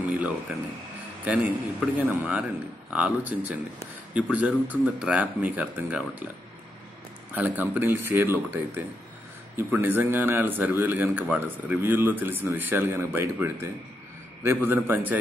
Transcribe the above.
మీలో ఒకడిని. కానీ ఇప్పటికైనా మారండి, ఆలోచించండి. ఇప్పుడు జరుగుతున్న ట్రాప్ మీకు అర్థం కావట్లే. వాళ్ళ కంపెనీల షేర్లు ఒకటైతే ఇప్పుడు నిజంగానే వాళ్ళ సర్వేలు కనుక వాళ్ళ రివ్యూల్లో తెలిసిన విషయాలు కనుక బయట పెడితే రేపొద్దున పంచాయతీ.